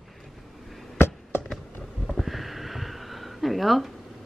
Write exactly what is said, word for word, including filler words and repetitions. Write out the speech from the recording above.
There we go.